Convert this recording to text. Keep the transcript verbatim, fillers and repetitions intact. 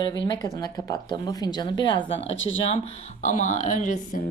Görebilmek adına kapattığım bu fincanı birazdan açacağım ama öncesinde